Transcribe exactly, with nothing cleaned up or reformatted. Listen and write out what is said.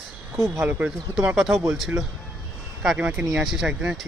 খুব ভালো করেছে। তোমার কথাও বলছিল, কাকিমাকে নিয়ে আসিস একদিন। ঠিক।